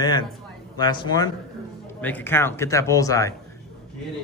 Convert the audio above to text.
Man, last one. Make it count. Get that bullseye.